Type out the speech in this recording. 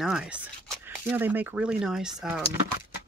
Nice. You know, they make really nice.